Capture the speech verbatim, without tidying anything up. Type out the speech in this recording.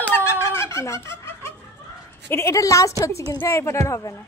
না, এটা এটা লাস্ট হচ্ছে কিন্তু, হ্যাঁ, এরপর আর হবে না।